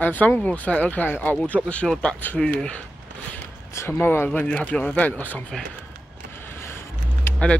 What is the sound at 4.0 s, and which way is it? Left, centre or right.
Speech, left.